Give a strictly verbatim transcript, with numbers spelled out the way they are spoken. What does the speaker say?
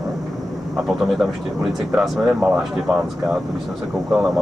A potom je tam ještě ulice, která se jmenuje Malá Štěpánská, to když jsem se koukal na